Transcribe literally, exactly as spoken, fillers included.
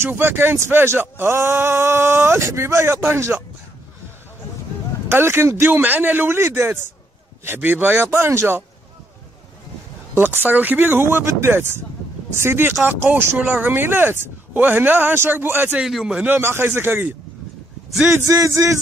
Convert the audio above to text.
كنشوفها كنتفاجأ. آه الحبيبة يا طنجه، قال لك نديو معنا الوليدات. الحبيبة يا طنجه، القصر الكبير هو بالذات، سيدي قاقوش ولا الرميلات. وهنا غنشربوا اتاي اليوم هنا مع خي زكريا. زيد زيد زيد.